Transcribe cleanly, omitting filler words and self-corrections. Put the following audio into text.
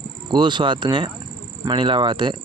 Goose வாத்துங்க, மணிலா வாத்து.